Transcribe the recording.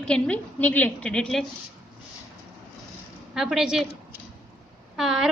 Can be neglected. એટલે આપણે જે આ આર.